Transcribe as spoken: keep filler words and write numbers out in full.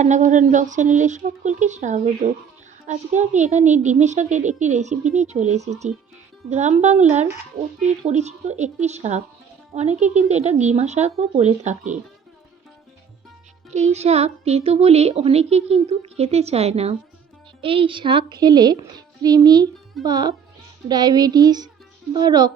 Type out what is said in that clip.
রান্নাঘর ব্লগ চ্যানেলে সকলকে স্বাগত। আজকে আমি এখানে ডিমের শাকের একটি রেসিপি নিয়ে চলে এসেছি। গ্রাম বাংলার অতি পরিচিত একটি শাক, অনেকে কিন্তু এটা গিমা শাকও বলে থাকে। এই শাক তেতো বলে অনেকে কিন্তু খেতে চায় না। এই শাক খেলে কৃমি বা ডায়াবেটিস বা রক্ত।